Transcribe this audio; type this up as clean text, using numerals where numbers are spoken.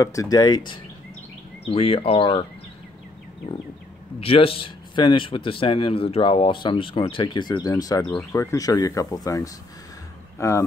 Up to date, we are just finished with the sanding of the drywall, so I'm just going to take you through the inside real quick and show you a couple things.